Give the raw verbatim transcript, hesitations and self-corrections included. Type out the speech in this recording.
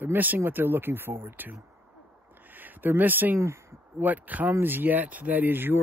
They're missing what they're looking forward to. They're missing what comes yet that is your